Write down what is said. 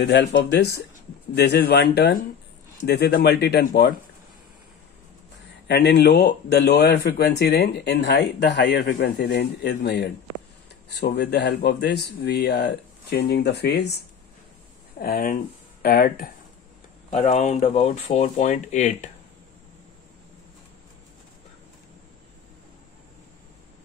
With help of this, this is one turn, this is the multi-turn pot, and in low the lower frequency range, in high the higher frequency range is measured. So with the help of this, we are changing the phase, and at around about 4.8.